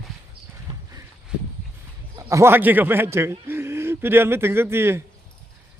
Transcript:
เอาว่ากินกับแม่เฉย พี่เดือนไม่ถึงสักที